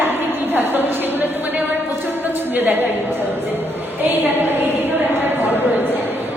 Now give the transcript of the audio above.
আগে কি থাকতো, আমি সেগুলো একটু মানে আমার প্রচন্ড ছুঁয়ে দেখার ইচ্ছা হচ্ছে। এই দেখো, এইদিকেও একটা ঘর রয়েছে।